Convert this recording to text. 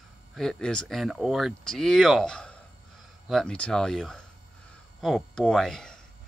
It is an ordeal, let me tell you. Oh boy.